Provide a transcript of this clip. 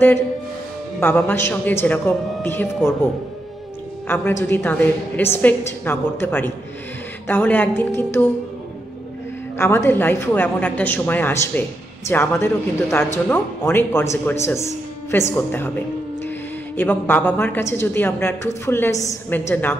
বাবা মার সঙ্গে যেরকম বিহেভ করব, আমরা যদি তাদের রেসপেক্ট না করতে পারি, তাহলে একদিন কিন্তু আমাদের লাইফেও এমন একটা সময় আসবে যে আমাদেরও কিন্তু তার জন্য অনেক কনসিকোয়েন্সেস ফেস করতে হবে। এবং বাবা মার কাছে যদি আমরা ট্রুথফুলনেস মেনটেন না